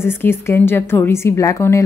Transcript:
इसकी स्किन जब थोड़ी सी ब्लैक होने